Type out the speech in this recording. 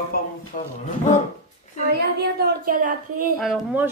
Pas mon frère. Bon. Rien, viens dans le canapé. Alors moi,